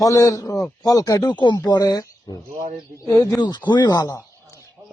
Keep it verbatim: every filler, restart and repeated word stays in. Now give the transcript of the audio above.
ফলের ফল কাটু কম পড়ে, এই দিক খুবই ভালো।